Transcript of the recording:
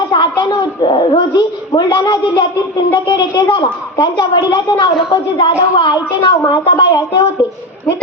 1898 रोजी बुलढाणा जिल्ह्यातील सिंदखेड येथे झाला. त्यांच्या वडिलाचे नाव रकोजी जाधव व आईचे नाव म्हाळसाबाई असे होते.